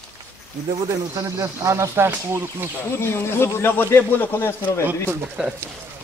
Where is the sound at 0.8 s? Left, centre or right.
Right.